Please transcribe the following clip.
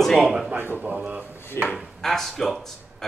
Michael Barlow. Shame. Ascot.